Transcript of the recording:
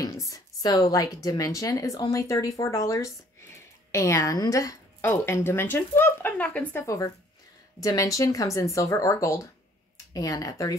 So like Dimension is only $34. And, oh, and Dimension, whoop, I'm knocking stuff over. Dimension comes in silver or gold. And at